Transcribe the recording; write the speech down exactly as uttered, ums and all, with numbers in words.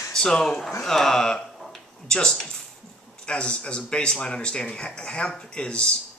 So, uh, just as, as a baseline understanding, hemp is